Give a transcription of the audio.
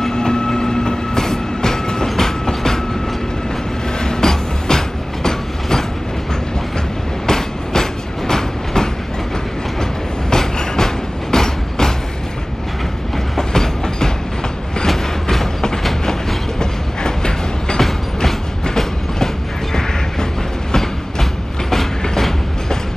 (no speech)